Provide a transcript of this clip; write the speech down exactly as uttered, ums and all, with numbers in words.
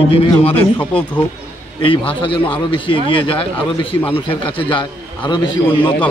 দিনে আমাদের শপথ হোক, এই ভাষা যেন আরও বেশি এগিয়ে যায়, আরও বেশি মানুষের কাছে যায়, আরও বেশি উন্নত।